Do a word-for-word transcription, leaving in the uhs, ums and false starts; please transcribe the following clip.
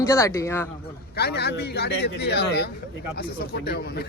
तुमच्यासाठी हा. काय नाही, आम्ही गाडी घेतली आता. असं सपोर्ट ठेवा म्हणा.